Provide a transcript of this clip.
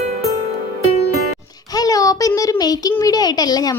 Hello, അപ്പോൾ ഇന്നൊരു making video ആയിട്ടല്ല ഞാൻ.